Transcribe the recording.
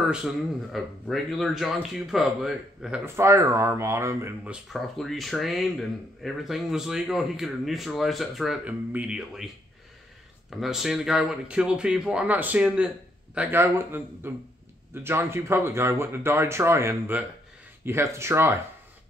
Person, a regular John Q. Public, that had a firearm on him and was properly trained and everything was legal, he could have neutralized that threat immediately. I'm not saying the guy wouldn't have killed people. I'm not saying that that guy wouldn't have, the John Q. Public guy wouldn't have died trying, but you have to try.